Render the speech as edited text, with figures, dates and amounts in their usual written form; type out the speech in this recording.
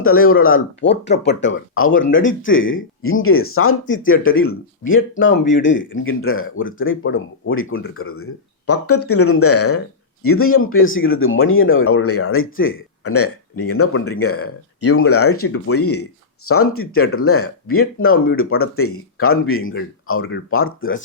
தலைவர்களால் போற்றப்பட்டவர். அவர் நடித்து இங்கே சாந்தி தியேட்டரில் வியட்நாம் வீடு என்கின்ற ஒரு திரைப்படம் ஓடிக்கொண்டிருக்கிறது. பக்கத்தில் இருந்த இதயம் பேசுகிறது மணியன் அவர்களை அழைத்து, அண்ணே நீங்க என்ன பண்றீங்க, இவங்களை அழைச்சிட்டு போய் சாந்தி தியேட்டர்ல வியட்நாம் வீடு படத்தை காண்பியுங்கள், அவர்கள் பார்த்து